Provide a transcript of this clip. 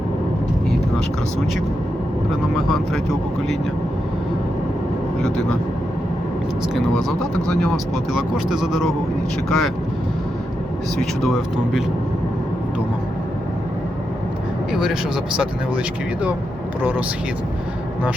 І наш красунчик Renault Megane третього покоління. Людина скинула завдаток за нього, сплатила кошти за дорогу і чекає свій чудовий автомобіль вдома. І вирішив записати невеличке відео про розхід.